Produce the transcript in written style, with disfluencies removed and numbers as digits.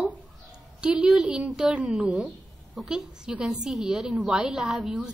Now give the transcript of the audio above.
Till you will enter no, okay, so you can see here in while I have used